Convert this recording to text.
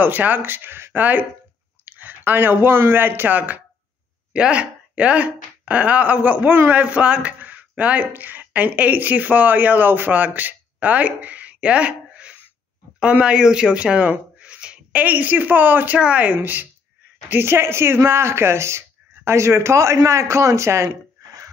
Tags, right? And a one red tag. Yeah. I've got one red flag, right? And 84 yellow flags, right? Yeah? On my YouTube channel. 84 times Detective Marcus has reported my content.